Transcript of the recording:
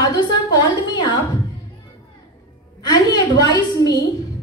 Jadhav sir called me up and he advised me.